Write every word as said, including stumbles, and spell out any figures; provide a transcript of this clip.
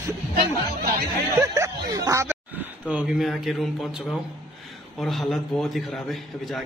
तो अभी मैं आके रूम पहुंच चुका हूँ और हालत बहुत ही ख़राब है। अभी जाके।